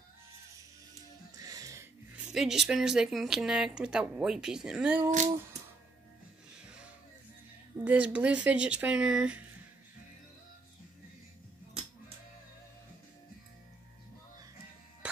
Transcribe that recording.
Fidget spinners that can connect with that white piece in the middle. This blue fidget spinner.